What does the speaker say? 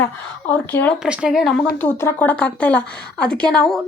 ಅವ್ರು ಕೇಳೋ ಪ್ರಶ್ನೆಗೆ ನಮಗಂತೂ ಉತ್ತರ ಕೊಡೋಕ್ಕಾಗ್ತಾಯಿಲ್ಲ. ಅದಕ್ಕೆ ನಾವು.